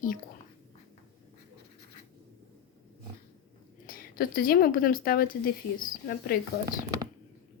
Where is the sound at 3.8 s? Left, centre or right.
Left.